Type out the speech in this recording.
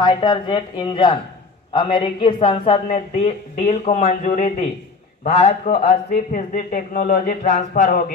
Fighter jet engine. अमेरिकी संसद ने डील को मंजूरी दी। भारत को 80% टेक्नोलॉजी ट्रांसफर होगी।